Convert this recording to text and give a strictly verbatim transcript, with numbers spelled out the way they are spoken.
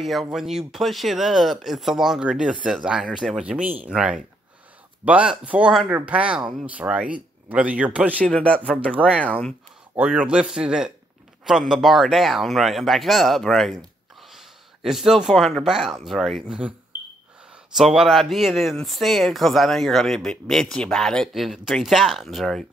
Yeah, when you push it up, it's a longer distance. I understand what you mean, right? But four hundred pounds, right? Whether you're pushing it up from the ground or you're lifting it from the bar down, right, and back up, right? It's still four hundred pounds, right? So what I did instead, 'cause I know you're gonna be bitchy about it three times, right?